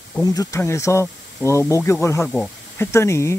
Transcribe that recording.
공주탕에서 목욕을 하고 했더니.